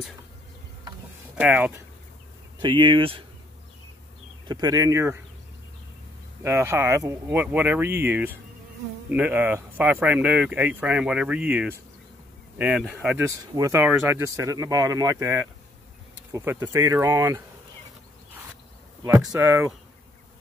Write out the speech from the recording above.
Out to use to put in your hive, whatever you use, 5 frame nuke, 8 frame, whatever you use. And I just, with ours, I just set it in the bottom like that. We'll put the feeder on like so.